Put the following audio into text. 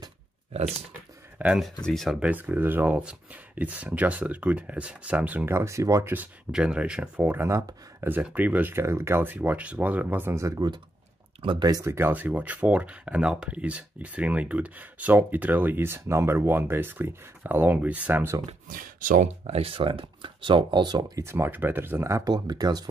Yes, and these are basically the results. It's just as good as Samsung Galaxy Watches generation 4 and up, as the previous Galaxy Watches wasn't that good, but basically Galaxy Watch 4 and up is extremely good. So it really is number one basically, along with Samsung. So excellent. So also it's much better than Apple, because